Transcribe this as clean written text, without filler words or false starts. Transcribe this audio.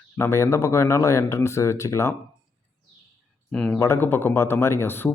நம்ம எந்த பக்கம் வேணாலும் என்ட்ரன்ஸ் வச்சுக்கலாம். வடக்கு பக்கம் பார்த்த மாதிரிங்க.